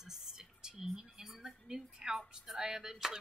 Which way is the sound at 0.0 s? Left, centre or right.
Centre.